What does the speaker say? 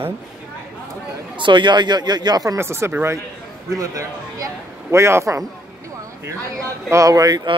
So y'all from Mississippi, right? We live there. Yeah. Where y'all from? New Orleans. Here. All right.